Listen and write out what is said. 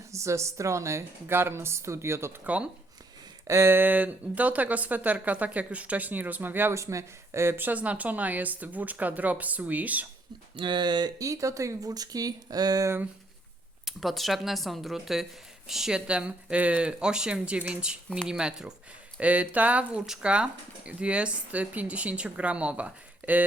Ze strony garnstudio.com. Do tego sweterka, tak jak już wcześniej rozmawiałyśmy, przeznaczona jest włóczka Drops Wish i do tej włóczki potrzebne są druty 7, 8, 9 mm. Ta włóczka jest 50-gramowa.